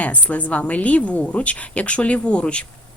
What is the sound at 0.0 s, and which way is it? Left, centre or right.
A woman's voice, left.